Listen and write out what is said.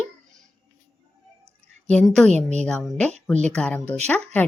ఎంతో యమ్మీగా ఉండే ఉల్లికారం దోశ రెడీ.